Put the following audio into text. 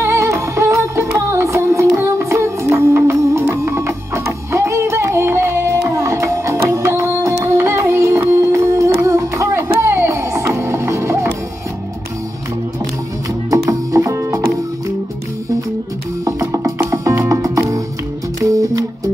We're looking for something new to do. Hey baby, I think I wanna marry you. All right, bass.